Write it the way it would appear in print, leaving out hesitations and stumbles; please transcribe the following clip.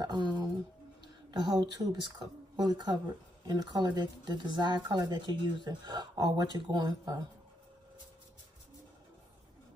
The whole tube is fully covered in the color that the desired color that you're using or what you're going for.